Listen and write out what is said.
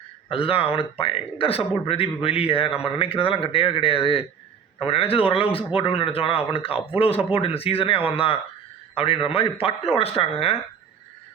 அதுதான் அவனுக்கு பயங்கர சப்போர்ட் பிரதீப்புக்கு வெளியே. நம்ம நினைக்கிறதெல்லாம் கிடையவே கிடையாது. நம்ம நினச்சது ஓரளவுக்கு சப்போர்ட் இருக்குன்னு நினச்சோம், ஆனால் அவனுக்கு அவ்வளோ சப்போர்ட். இந்த சீசனே அவன் தான் அப்படின்ற மாதிரி பட்டுன்னு உடச்சிட்டாங்க.